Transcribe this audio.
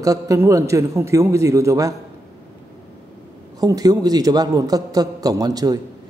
Các nút ăn chơi nó không thiếu một cái gì luôn cho bác. Không thiếu một cái gì cho bác luôn, các cổng ăn chơi.